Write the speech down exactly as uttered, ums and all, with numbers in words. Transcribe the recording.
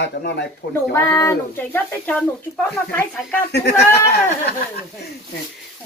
Cho nó này phun. Nụ mà nụ chạy cho tới cho nụ chú có nó cái sẵn cao.